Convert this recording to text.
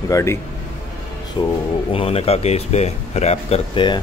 गाड़ी। सो उन्होंने कहा कि इस पर रैप करते हैं।